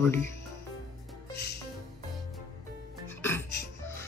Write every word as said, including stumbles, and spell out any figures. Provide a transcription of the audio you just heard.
Already.